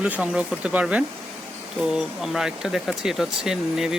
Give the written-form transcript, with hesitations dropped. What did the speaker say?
সংগ্রহ করতে পারবেন। তো আমরা আরেকটা দেখাচ্ছি, এটা হচ্ছে নেভি।